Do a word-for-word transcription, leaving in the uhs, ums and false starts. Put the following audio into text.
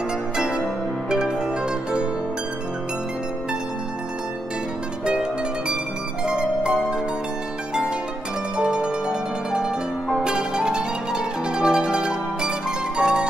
(no speech)